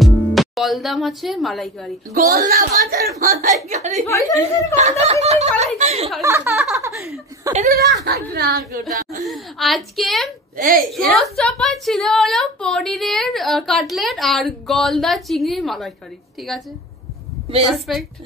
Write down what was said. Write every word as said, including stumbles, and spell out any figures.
গলদা মাছের মালাইকারি। গলদা মাছের মালাইকারি। এটা রাখ রাখ ওটা। আজকে এই শোস্টপার ছিল হলো পনিরের কাটলেট আর গলদা চিংড়ির মালাইকারি। ঠিক আছে, বেশ। পারফেক্ট।